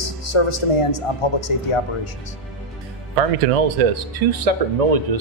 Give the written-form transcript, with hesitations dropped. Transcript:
Service demands on public safety operations. Farmington Hills has two separate millages.